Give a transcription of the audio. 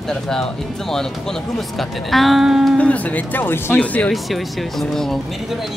たらさ、いつもここのフムス買っててな。フムスめっちゃ美味しいよね。美味しい美味しい美味しい美味しい。メディテレ。